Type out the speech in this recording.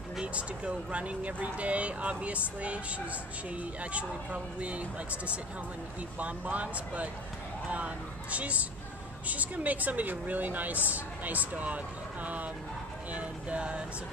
Needs to go running every day, obviously. She actually probably likes to sit home and eat bonbons, but she's going to make somebody a really nice dog. So.